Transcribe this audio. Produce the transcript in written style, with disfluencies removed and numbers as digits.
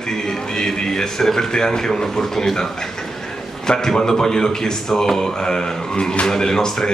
Di essere per te anche un'opportunità. Infatti quando poi gliel'ho chiesto in una delle nostre